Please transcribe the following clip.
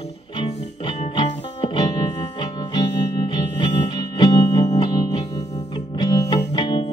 (no speech)